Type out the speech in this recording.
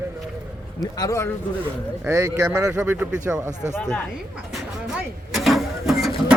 আরো আরো দূরে ধরেন। এই ক্যামেরা সব একটু পিছাও আস্তে আস্তে।